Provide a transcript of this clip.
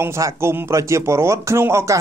សហគមន៍ប្រជាពលរដ្ឋក្នុងឱកាស។